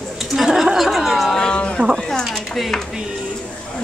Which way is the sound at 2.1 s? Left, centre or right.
Centre.